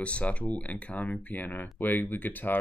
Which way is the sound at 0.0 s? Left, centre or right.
Left.